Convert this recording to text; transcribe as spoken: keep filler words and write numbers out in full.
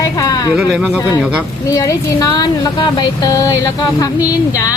ช่ค่ะ มีรสอะไรบ้างครับข้าวเหนียวครับ มี original แล้วก็ใบเตยแล้วก็ขมิ้นจ้า